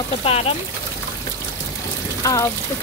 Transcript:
At the bottom of the